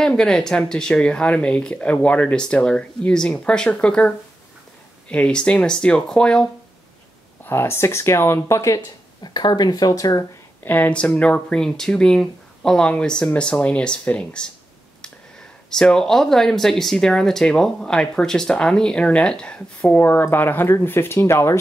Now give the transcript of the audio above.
I'm going to attempt to show you how to make a water distiller using a pressure cooker, a stainless steel coil, a 6-gallon bucket, a carbon filter, and some Norprene tubing, along with some miscellaneous fittings. So all of the items that you see there on the table, I purchased on the internet for about $115.